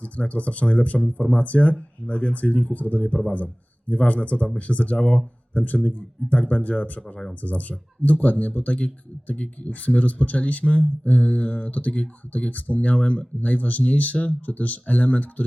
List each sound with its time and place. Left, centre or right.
0.0 s speech: left
4.9 s speech: left
5.5 s speech: left